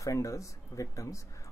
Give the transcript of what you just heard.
Offenders, victims.